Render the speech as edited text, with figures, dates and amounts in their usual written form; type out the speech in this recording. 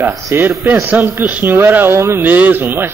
Carceiro, pensando que o senhor era homem mesmo, mas